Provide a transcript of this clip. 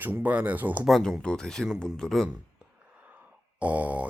중반에서 후반 정도 되시는 분들은